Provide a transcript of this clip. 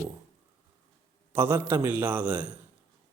பதட்டமில்லாத.